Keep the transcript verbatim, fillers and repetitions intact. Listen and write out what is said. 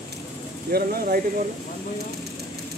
हेर न, right corner.